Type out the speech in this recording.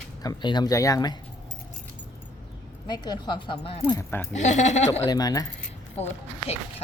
ทำใจยากไหม ไม่เกินความสามารถ แหมปากดีจบอะไรมานะ Food Tech ค่ะ